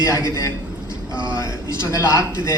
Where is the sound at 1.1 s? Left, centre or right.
Right.